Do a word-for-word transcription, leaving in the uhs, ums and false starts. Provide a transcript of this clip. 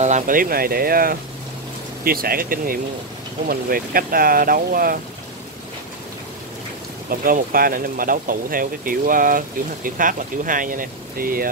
Làm clip này để chia sẻ cái kinh nghiệm của mình về cách đấu động cơ một pha này mà đấu tụ theo cái kiểu kiểu kiểu khác là kiểu hai nha nè. Thì.